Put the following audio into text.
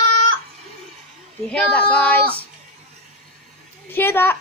You hear that, guys? Hear that?